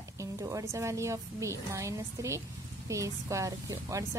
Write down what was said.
Into what is the value of b? Minus 3 p square q. What is the